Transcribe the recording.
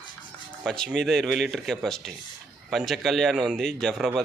పచ్చి మీద 20 litre capacity. పంచకళ్యాణ్ ఉంది, జఫరాబాద్.